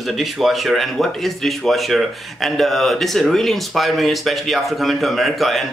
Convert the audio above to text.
The dishwasher and what is dishwasher, and this really inspired me, especially after coming to America. And